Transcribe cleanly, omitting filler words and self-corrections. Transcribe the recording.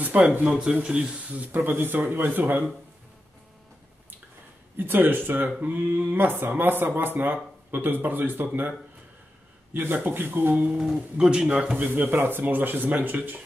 Zespołem tnącym, czyli z prowadnicą i łańcuchem. I co jeszcze? Masa własna, bo to jest bardzo istotne. Jednak po kilku godzinach, powiedzmy, pracy można się zmęczyć.